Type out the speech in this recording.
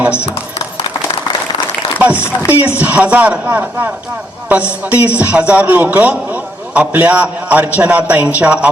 असतील. 35,000, 35,000 लोक आपल्या अर्चनाताईंच्या.